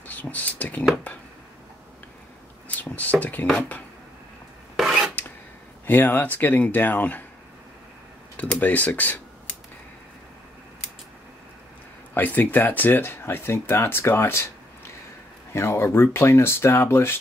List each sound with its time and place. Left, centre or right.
0.0 s speech: left
2.8 s speech: left
4.7 s filing: centre
5.9 s speech: left
8.4 s speech: left
12.1 s speech: left
15.5 s speech: left